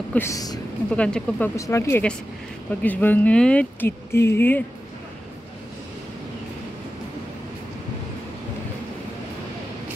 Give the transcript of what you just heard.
Bagus, bukan cukup bagus lagi ya guys, bagus banget gitu.